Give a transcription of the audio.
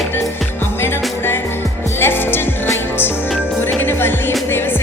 അമ്മയുടെ കൂടെ left and right Murukan വള്ളിയും.